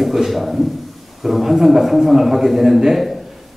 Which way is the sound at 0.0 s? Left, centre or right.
Centre.